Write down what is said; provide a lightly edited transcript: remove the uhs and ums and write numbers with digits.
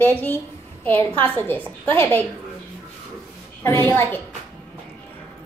Veggie and pasta dish. Go ahead, babe. Tell me how you like it.